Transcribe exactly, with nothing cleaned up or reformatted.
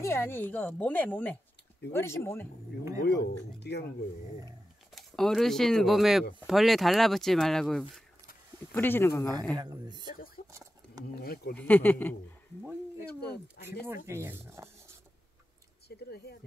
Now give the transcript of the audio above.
아니 아니 이거 몸에 몸에 이거 어르신 몸에. 이거 뭐요? 어떻게 하는 거요? 어르신 몸에 벌레 달라붙지 말라고 뿌리시는 건가 봐요. 음, 아니, 거짓말 아니고. 뭔데 뭐 피부를 떼야. 제대로 해야 돼.